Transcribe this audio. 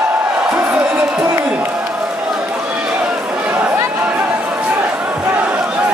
Krfa ide prvi.